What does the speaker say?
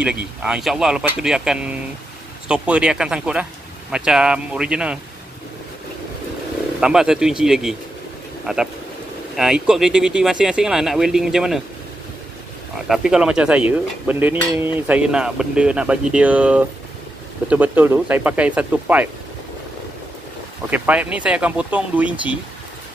Lagi. Ha, InsyaAllah lepas tu dia akan, stopper dia akan sangkut dah. Macam original. Tambah 1 inci lagi. Ha, tapi, ha, ikut kreativiti masing-masing lah nak welding macam mana. Ha, tapi kalau macam saya, benda ni saya nak bagi dia betul-betul tu, saya pakai satu pipe. Okey, pipe ni saya akan potong 2 inci.